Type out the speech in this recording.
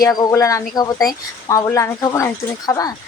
Gogol আর আমি খাবো, তাই মা বললো আমি খাবো না, তুমি খাবা?